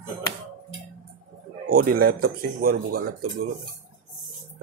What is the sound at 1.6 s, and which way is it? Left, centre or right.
Speech, right.